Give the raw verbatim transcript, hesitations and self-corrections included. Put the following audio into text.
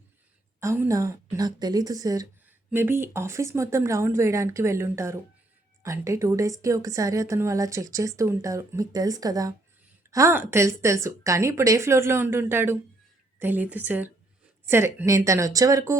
అవునా? నాకు తెలీదు sir. Maybe office మొత్తం రౌండ్ వేయడానికి వెళ్ళుంటారు. అంటే టూ డేస్కి ఒకసారి అతను అలా చెక్ చేస్తూ ఉంటారు, మీకు తెలుసు కదా. హా, తెలుసు తెలుసు. కానీ ఇప్పుడు ఏ ఫ్లోర్లో ఉండుంటాడు? తెలీదు సార్. సరే, నేను తను వచ్చే వరకు.